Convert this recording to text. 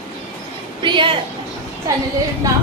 প্রিয়া চ্যানেলের নাম।